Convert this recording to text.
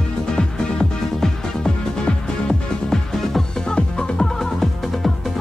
(no speech)